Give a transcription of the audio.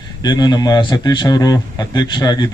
ಏನು ನಮ್ಮ ಸತೀಶ್ ಅವರು ಅಧ್ಯಕ್ಷರಾಗಿದ್ದರು.